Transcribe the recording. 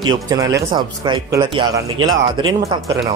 YouTube channel එක subscribe කරලා තියාගන්න කියලා ආදරෙන් මතක් කරනවා.